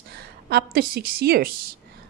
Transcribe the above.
Up to 6 years.